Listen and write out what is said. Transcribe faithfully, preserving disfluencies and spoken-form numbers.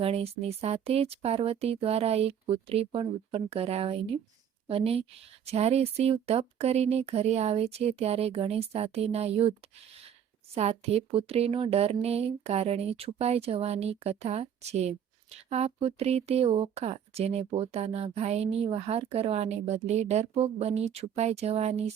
ગણેશની સાથે જ પાર્વતી દ્વારા એક પુત્રી પણ ઉત્પન્ન કરાવીને અને જ્યારે શિવ તપ કરીને ઘરે આવે છે ત્યારે ગણેશ સાથેના યુદ્ધ સાથે પુત્રીનો ડરને કારણે છુપાઈ જવાની કથા છે. આ પુત્રી તે ઓખા, જેને પોતાના ભાઈની વહાર કરવાને બદલે ડરપોક બની છુપાઈ જવાની.